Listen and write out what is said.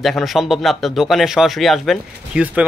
দেখানো সম্ভব না, আপনার দোকানে সরাসরি আসবেন, হিউজ পরিমাণ।